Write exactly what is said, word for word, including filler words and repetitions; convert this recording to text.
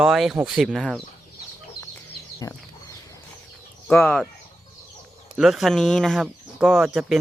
ร้อยหกสิบ นะครับ ครับ ก็ รถคันนี้นะครับก็จะเป็น